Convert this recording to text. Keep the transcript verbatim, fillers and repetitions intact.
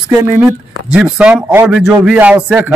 इसके निमित्त जिप्सम और भी जो भी आवश्यक है।